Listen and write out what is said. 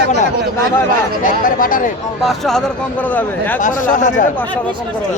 না। একবারে বাটারে। 500 হাজার কম করা যাবে একবারে। 500,000। 500 হাজার কম করা যাবে।